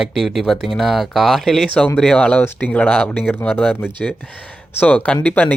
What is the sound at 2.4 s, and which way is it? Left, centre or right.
Speech, left.